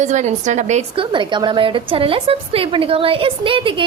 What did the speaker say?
Instant அப்டேட்ஸ்க்கு மறக்காம நம்ம YouTube சேனலை சப்ஸ்கிரைப் பண்ணிக்கோங்க. எஸ், நேற்றுக்கு.